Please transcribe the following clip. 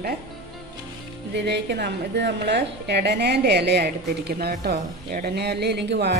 ഇതിലേക്ക് ഇത് നമ്മൾ എടനേന്റെ ഇലയാണ് എടുത്തിരിക്കുന്നത് കേട്ടോ. എടന ഇല ഇല്ലെങ്കിൽ.